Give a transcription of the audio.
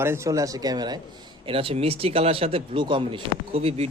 Orange চলে আসে ক্যামেরায়। এটা হচ্ছে মিষ্টি কালার সাথে ব্লু কম্বিনেশন, খুবই।